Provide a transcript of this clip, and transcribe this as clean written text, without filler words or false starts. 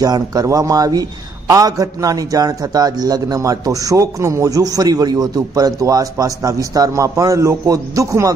જાણ કરવામાં આવી. આ ઘટનાની જાણ થતાં જ લગ્નમાં તો શોકનું મોજું ફરી વળ્યું હતું, પરંતુ આસપાસના વિસ્તારમાં પણ લોકો દુઃખમાં.